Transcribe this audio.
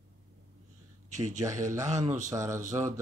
چې جاهلانو سره زه.